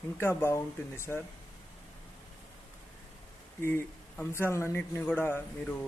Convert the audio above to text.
ఇంకా బాగుంటుంది సార్. ఈ అంశాలన్నింటినీ కూడా మీరు.